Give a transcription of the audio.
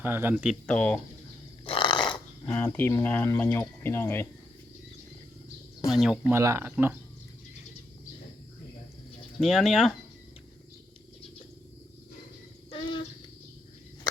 พากันติดต่อหาทีมงานมายกพี่น้องเอ้ย มายกมาลากเนาะ นี่เอา นี่เอา